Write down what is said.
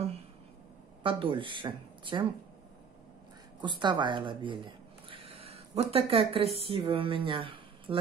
подольше, чем кустовая лобелия. Вот такая красивая у меня.